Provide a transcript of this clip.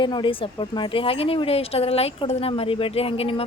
ನೋಡಿ ಸಪೋರ್ಟ್ ಮಾಡಿರಿ. ಹಾಗೆಯೇ ವಿಡಿಯೋ ಇಷ್ಟ ಆದರೆ ಲೈಕ್ ಕೊಡೋದನ್ನ ಮರಿಬೇಡ್ರಿ. ಹಾಗೆ ನಿಮ್ಮ.